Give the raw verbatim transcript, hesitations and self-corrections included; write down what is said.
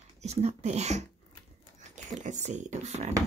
It's not there. Okay, let's see the front.